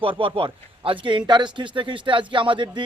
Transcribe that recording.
পর পর পর আজকে ইন্টারেস্ট খিঁচতে খিঁচতে আজকে আমাদের।